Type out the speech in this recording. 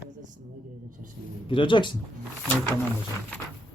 Sınava gireceğim çarşamba. Gireceksin. Evet, tamam o zaman.